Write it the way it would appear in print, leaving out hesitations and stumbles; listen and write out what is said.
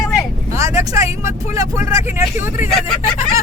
હા દક્ષા, હિંમત ફૂલે ફૂલ રાખીને હેઠી ઉતરી જાજે.